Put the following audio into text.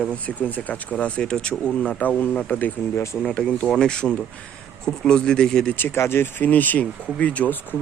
এবং সিকোয়েন্সে কাজ করা আছে। এটা হচ্ছে ওড়নাটা। ওড়নাটা দেখুন ভিউয়ার্স, ওড়নাটা কিন্তু অনেক সুন্দর। খুব ক্লোজলি দেখিয়ে দিচ্ছি, কাজের ফিনিশিং খুবই জোস, খুবই।